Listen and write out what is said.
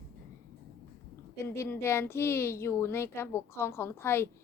เป็นดินแดนที่อยู่ในการปกครองของไทย